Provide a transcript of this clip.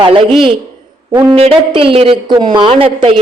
பழகி உன்னிடத்தில் இருக்கும் மானத்தை.